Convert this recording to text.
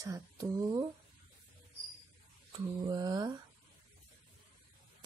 1, 2,